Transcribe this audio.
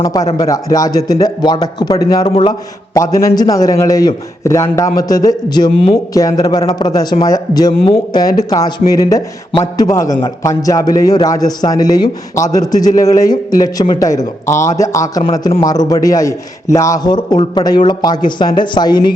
പരമ്പര രാജ്യത്തിന്റെ വടക്കു പടിഞ്ഞാറുമുള്ള 15 നഗരങ്ങളെയും രണ്ടാമത്തേത് ജമ്മു കേന്ദ്രഭരണ പ്രദേശമായ ജമ്മു ആൻഡ് കാശ്മീരിന്റെ മറ്റു ഭാഗങ്ങൾ, പഞ്ചാബിലെയും രാജസ്ഥാനിലെയും അതിർത്തി ജില്ലകളെയും ലക്ഷ്യമിട്ടായിരുന്നു. ആദ്യ ആക്രമണത്തിന് മറുപടിയായി ലാഹോർ ഉൾപ്പെടെയുള്ള പാകിസ്ഥാന്റെ സൈനിക